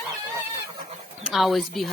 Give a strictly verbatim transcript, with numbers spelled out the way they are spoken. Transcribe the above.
А ось бігає.